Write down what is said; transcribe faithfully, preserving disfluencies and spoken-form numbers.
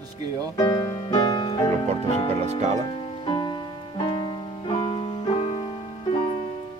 Schio. Lo porto su per la scala.